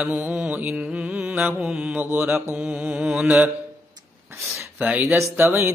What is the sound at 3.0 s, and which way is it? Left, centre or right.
Mantra, centre.